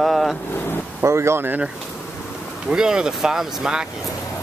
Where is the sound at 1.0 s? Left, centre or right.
Right.